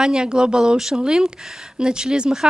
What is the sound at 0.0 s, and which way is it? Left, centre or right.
Speech, centre.